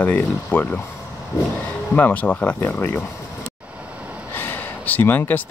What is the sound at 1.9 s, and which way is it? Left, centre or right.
Speech, left.